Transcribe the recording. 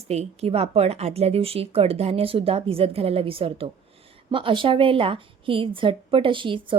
किंवा आपण आदल्या दिवशी कडधान्यसुद्धा भिजत घालायला विसरतो. मग अशा वेळेला ही झटपट अशी.